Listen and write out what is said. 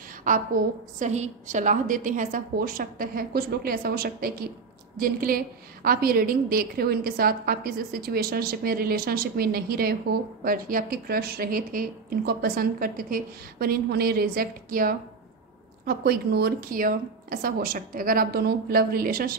आपको सही सलाह देते हैं, ऐसा हो सकता है। कुछ लोग के लिए ऐसा हो सकता है कि जिनके लिए आप ये रीडिंग देख रहे हो, इनके साथ आप किसी सिचुएशनशिप में, रिलेशनशिप में नहीं रहे हो, पर ये आपके क्रश रहे थे, इनको आप पसंद करते थे, पर इन्होंने रिजेक्ट किया, आपको इग्नोर किया, ऐसा हो सकता है। अगर आप दोनों लव रिलेशनशिप।